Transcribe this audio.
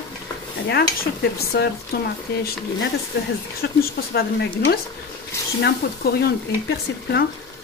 Ad iɛreq cwiṭ di rebṣer, d ṭumaṭic, dina, ad as-hezzeɣ cwiṭ n lqesbar d lmeɛdnus. Je mets un peu de coriandre et persil plein.